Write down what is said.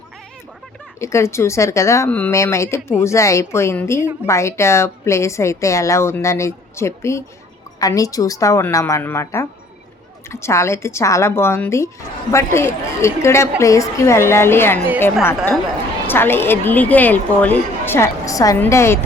ఇక్కడ చూసారు కదా, మేమైతే పూజ అయిపోయింది. బయట ప్లేస్ అయితే ఎలా ఉందని చెప్పి అన్నీ చూస్తూ ఉన్నాం అన్నమాట. చాలా అయితే చాలా బాగుంది. బట్ ఇక్కడ ప్లేస్కి వెళ్ళాలి అంటే మాత్రం చాలా ఎర్లీగా వెళ్ళిపోవాలి. సండే అయితే.